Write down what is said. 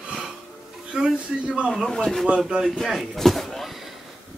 Go and see your mum, not when you were bloody game.